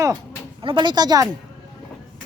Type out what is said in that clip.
Ano balita dyan?